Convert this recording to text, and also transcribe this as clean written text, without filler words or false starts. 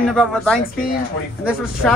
About with Lightspeed, and this was